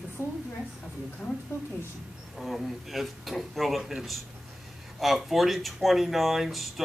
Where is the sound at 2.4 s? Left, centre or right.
Centre.